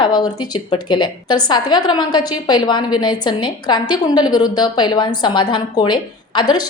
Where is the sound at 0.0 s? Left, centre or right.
Centre.